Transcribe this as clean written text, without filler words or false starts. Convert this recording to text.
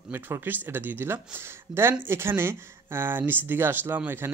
Made for kids, এটা দিয়ে দিলাম। দেন এখানে নিচের দিকে আসলাম, এখানে।